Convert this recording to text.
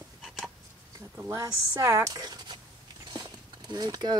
Got the last sack. Here it goes.